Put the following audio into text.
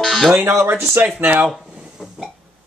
Million Dollar Wedge is safe now.